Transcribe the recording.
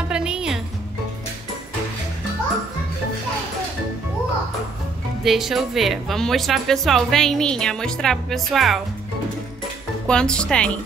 Pra Ninha. Deixa eu ver. Vamos mostrar pro pessoal. Vem, Ninha, mostrar pro pessoal. Quantos tem?